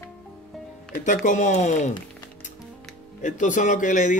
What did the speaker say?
Esto es como... Estos son lo que le